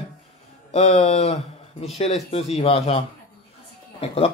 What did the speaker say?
Miscela esplosiva, cioè. Eccola.